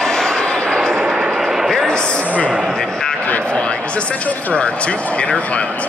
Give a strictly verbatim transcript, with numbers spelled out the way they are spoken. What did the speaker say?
Very smooth and accurate flying is essential for our two beginner pilots.